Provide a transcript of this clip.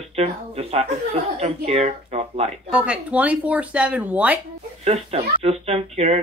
Just type in systemcare.life. Okay, 24/7 what? System care.